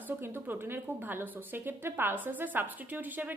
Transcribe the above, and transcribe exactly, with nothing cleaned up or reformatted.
কিন্তু প্রোটিনের খুব ভালো সোর্স। সেক্ষেত্রে পালসেসের সাবস্টিটিউট হিসেবে।